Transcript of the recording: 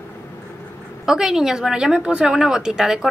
Ok, niñas, bueno, ya me puse una gotita de